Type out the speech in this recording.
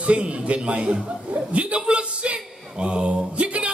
Sing gén mai. Jadi blessing. Oh. Jika